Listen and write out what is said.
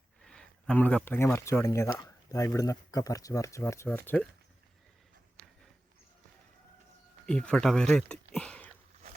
നമ്മൾ കപ്പളങ്ങ പറിച്ചു തുടങ്ങിയതാണ്. ഇതാ ഇവിടുന്നൊക്കെ പറിച്ച് പറിച്ച് പറിച്ച് പറിച്ച് ഇവിടെ വരെ എത്തി.